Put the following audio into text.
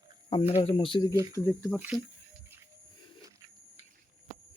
আপনারা হয়তো মসজিদের গেটটা দেখতে পাচ্ছেন।